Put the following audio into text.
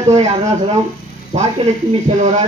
Arunachalam, Baakiyalakshmi Selvaraj.